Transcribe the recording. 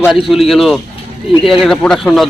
বাড়ি চলে গেল, এটা একটা প্রোডাকশন।